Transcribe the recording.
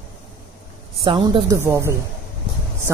Sound of the vowel.